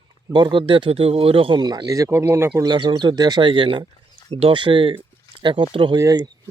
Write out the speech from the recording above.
বরকত দিয়ে থইতে ওই রকম না। নিজে কর্ম না করলে আসলে তো দেশ আইগে না। দশে একত্র হইয়াই।